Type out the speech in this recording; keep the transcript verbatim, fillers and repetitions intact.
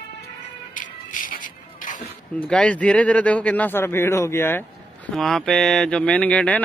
Guys धीरे धीरे देखो कितना सारा भीड़ हो गया है। वहाँ पे जो मेन गेट है ना।